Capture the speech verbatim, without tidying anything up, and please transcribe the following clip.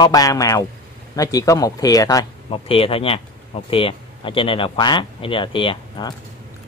Có ba màu, nó chỉ có một thìa thôi, một thìa thôi nha, một thìa. Ở trên đây là khóa, đây là thìa đó.